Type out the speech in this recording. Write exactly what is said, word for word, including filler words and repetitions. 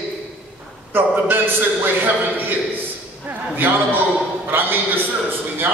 Doctor Ben said where heaven is. The Honorable, but I mean this seriously, the